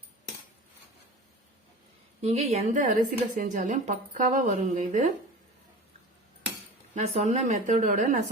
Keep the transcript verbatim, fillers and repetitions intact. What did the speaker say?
நீங்கள் எந்த அரிசியில் செஞ்சாலும் பக்காவாக வருங்க இது. நான் சொன்ன மெத்தடோட நான்.